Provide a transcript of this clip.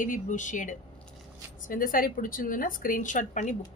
Navy blue shade. So இந்த சாரீ பிடிச்சிருந்ததுன்னா screenshot பண்ணி புக்.